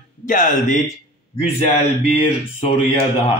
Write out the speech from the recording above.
Geldik güzel bir soruya daha.